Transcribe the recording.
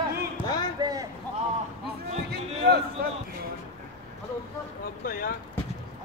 Lan! Bizim eve gitmiyoruz. Atla ya.